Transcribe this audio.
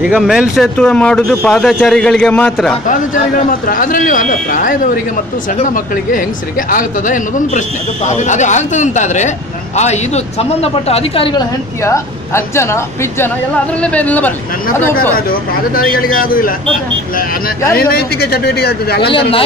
ಈಗ ಮೇಲ್ಸೇತುವೆ ಮಾಡುದು ಪಾದಚಾರಿಗಳಿಗೆ ಮಾತ್ರ. ಪಾದಚಾರಿಗಳು ಮಾತ್ರ. ಅದರಲ್ಲಿ ಅಲ್ಲ, ಪ್ರಾಯದವರಿಗೆ ಮತ್ತು ಸಣ್ಣ ಮಕ್ಕಳಿಗೆ, ಹೆಂಗಸರಿಗೆ ಆಗ್ತದ ಎನ್ನುವುದೊಂದು ಪ್ರಶ್ನೆ. ಅದು ಆಗ್ತದಂತಾದ್ರೆ ಇದು ಸಂಬಂಧಪಟ್ಟ ಅಧಿಕಾರಿಗಳ ಹೆಂಡತಿಯ ಅಜ್ಜನ ಪಿಜ್ಜನ ಎಲ್ಲ ಅದರಲ್ಲೇ ಬೇರೆ ಬರಲಿ. ನನ್ನ ಪ್ರಕಾರ ಅದು ಪಾದಚಾರಿಗಳಿಗೆ ಆಗುದಿಲ್ಲ, ಅನೈತಿಕ ಚಟುವಟಿಕೆ ಆಗ್ತದೆ.